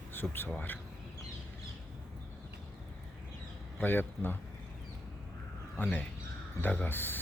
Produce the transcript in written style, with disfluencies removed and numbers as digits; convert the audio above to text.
શુભ સવાર. પ્રયત્ન અને ધગસ.